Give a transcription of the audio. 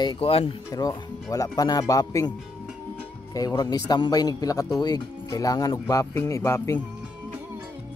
Kuan, pero wala pa na bapping. Kay murag ni standby nig pila ka tuig. Kailangan og bapping ni bapping.